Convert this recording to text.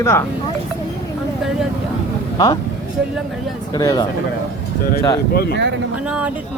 ஆ? செல்லாம் கிடையாது. கிடையாதா? சரி, போதுமா? ஆனால்.